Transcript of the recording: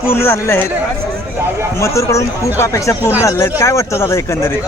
पूर्ण झालेल्या आहेत. मथुरकडून खूप अपेक्षा पूर्ण झालेल्या आहेत. काय वाटतं दादा एकंदरीत?